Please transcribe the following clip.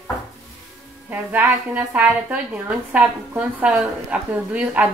Rezava aqui nessa área todinha, onde sabe, quando a